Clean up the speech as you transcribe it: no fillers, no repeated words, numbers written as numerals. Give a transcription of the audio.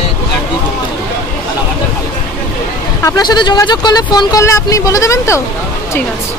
আপনার সাথে যোগাযোগ করলে, ফোন করলে আপনি বলে দেবেন তো? ঠিক আছে।